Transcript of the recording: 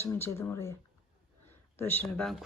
İnceledim orayı. Dur şimdi ben.